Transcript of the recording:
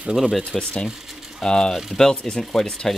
A little bit of twisting. The belt isn't quite as tight